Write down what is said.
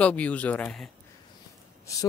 कब यूज़ हो रहा है। सो।